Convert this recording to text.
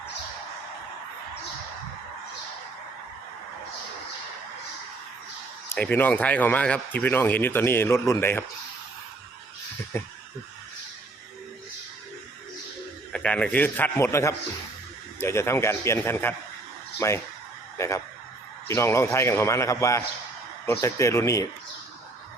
ให้พี่น้องไทยเข้ามาครับ ที่พี่น้องเห็นอยู่ตอนนี้รถรุ่นใดครับ อาการก็คือคลัตช์หมดนะครับ เดี๋ยวจะทำการเปลี่ยนแผ่นคลัตช์ใหม่นะครับ พี่น้องลองทายกันเข้ามานะครับ ว่ารถแทรกเตอร์รุ่นนี้